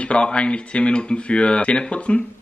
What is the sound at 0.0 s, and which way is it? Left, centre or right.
Speech, left.